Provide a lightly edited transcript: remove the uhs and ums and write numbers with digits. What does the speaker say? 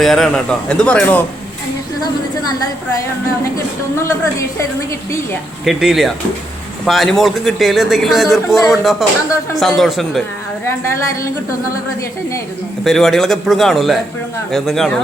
കാരാണ് കേട്ടോ. എന്ത് പറയണോ? അന്വേഷണം സംബന്ധിച്ച് നല്ല അഭിപ്രായമുണ്ട്. അവനെ കിട്ടുമെന്നുള്ള പ്രതീക്ഷയായിരുന്നു, കിട്ടിയില്ല. കിട്ടിയില്ല. അപ്പൊ അനിമോൾക്ക് കിട്ടിയതിൽ എന്തെങ്കിലും എതിർപ്പ് കുറവുണ്ടോ? സന്തോഷമുണ്ട്. സന്തോഷമുണ്ട്. അവർ രണ്ടാളാരെങ്കിലും കിട്ടുമെന്നുള്ള പ്രതീക്ഷ തന്നെയായിരുന്നു. പരിപാടികളൊക്കെ എപ്പോഴും കാണും അല്ലേ? എപ്പോഴും കാണും. എന്നും കാണും.